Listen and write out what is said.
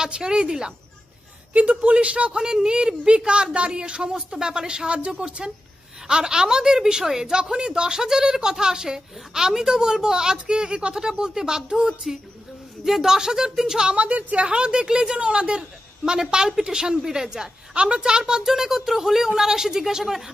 ছেড়েই দিলাম, কিন্তু পুলিশরা ওখানে নির্বিকার দাঁড়িয়ে সমস্ত ব্যাপারে সাহায্য করছেন। আর আমাদের বিষয়ে যখনই 10,000-এর কথা আসে, আমি তো বলবো আজকে এই কথাটা বলতে বাধ্য হচ্ছি যে 10,300 আমাদের চেহারা দেখলেই যেন ওনাদের মানে পালপিটেশন বেড়ে যায়। আমরা 4-5 জন একত্র হলে ওনারা এসে জিজ্ঞাসা করে।